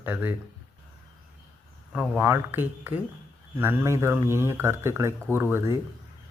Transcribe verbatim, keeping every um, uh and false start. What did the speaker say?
அப்புறம் வாழ்க்கைக்கு நன்மை தரும் இனிய கருத்துக்களை கூறுவது.